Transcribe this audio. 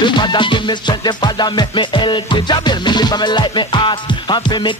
The Father give me strength, the Father make me healthy. Jah build me live and me light me heart, and fi me.